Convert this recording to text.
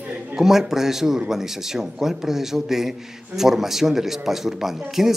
¿Cómo es el proceso de urbanización? ¿Cómo es el proceso de formación del espacio urbano? ¿Quiénes